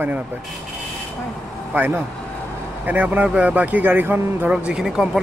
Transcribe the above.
পায়নে নাপায়? পায় ন? এনে আপোনাৰ বাকী গাড়ীখন ধৰক যিখিনি কম্পনেণ্ট।